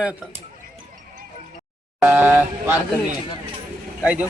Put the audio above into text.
फार कमी आहे. काय देऊ?